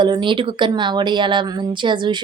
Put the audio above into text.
నీటి కుక్కని మా వాడు ఇలా మంచిగా చూసి.